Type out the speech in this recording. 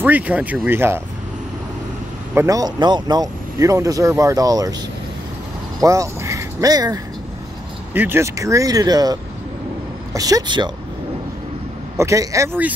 Free country we have. But no, no, no, you don't deserve our dollars. Well, Mayor, you just created a shit show. Okay, every